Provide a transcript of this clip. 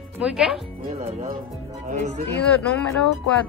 ¿Muy qué? Muy alargado, muy largo. Vestido número 4.